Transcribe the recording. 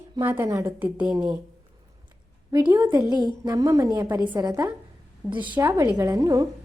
ಮಾತನಾಡುತ್ತಿದ್ದೇನೆ. ವಿಡಿಯೋದಲ್ಲಿ ನಮ್ಮ ಮನೆಯ ಪರಿಸರದ ದೃಶ್ಯಾವಳಿಗಳನ್ನು.